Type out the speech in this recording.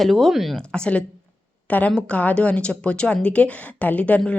అసలు తరము కాదు అని చెప్పొచ్చు. అందుకే తల్లిదండ్రులు.